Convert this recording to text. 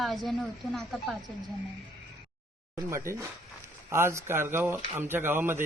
10 जण होतो आणि आता पाचच जण आहे. माटे आज कारगाव आमच्या गावामध्ये.